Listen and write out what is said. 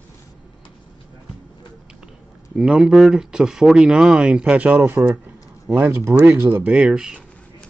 Numbered to 49, patch auto for Lance Briggs of the Bears.